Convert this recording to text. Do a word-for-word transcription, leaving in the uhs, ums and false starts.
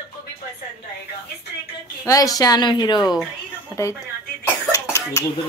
ओए शानू हीरो हटाई।